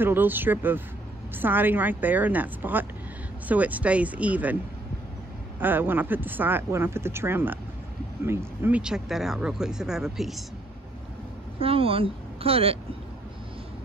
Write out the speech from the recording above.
Put a little strip of siding right there in that spot so it stays even when I put the trim up. Let me check that out real quick, see if I have a piece. Found one, cut it.